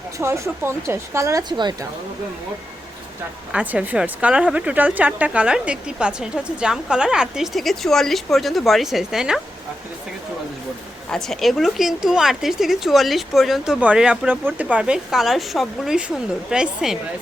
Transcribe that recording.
650। Colour আছে কয়টা? মোট চারটা। আচ্ছা ভিউয়ার্স, কালার হবে টোটাল চারটা কালার, দেখতেই পাচ্ছেন। এটা হচ্ছে জাম কালার, 38 থেকে 44 পর্যন্ত বডি সাইজ, তাই না? 38 থেকে 44 বডি। আচ্ছা, এগুলো কিন্তু 38 থেকে 44 পর্যন্ত বডির আপুরা পড়তে পারবে। কালার সবগুলোই সুন্দর, প্রাইস সেম।